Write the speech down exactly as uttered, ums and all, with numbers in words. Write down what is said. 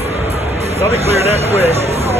So I'll be clearing that quick.